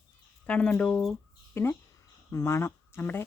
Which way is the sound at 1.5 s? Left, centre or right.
Left.